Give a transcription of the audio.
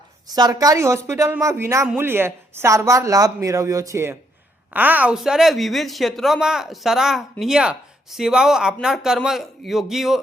સરકારી હોસ્પિટલમાં વિના મૂલ્યે સારવાર લાભ મેળવ્યો છે. આ અવસરે વિવિધ ક્ષેત્રોમાં સરાહનીય સેવાઓ આપનાર કર્મયોગીઓ.